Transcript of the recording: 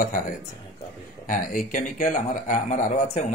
কথা হয়েছে। হ্যাঁ, এই কেমিক্যাল আমার আরো আছে।